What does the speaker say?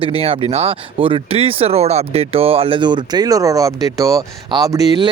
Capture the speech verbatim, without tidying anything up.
எடுத்துக்கிட்டிங்க அப்படின்னா ஒரு ட்ரீசரோட அப்டேட்டோ அல்லது ஒரு ட்ரெய்லரோட அப்டேட்டோ அப்படி இல்லை.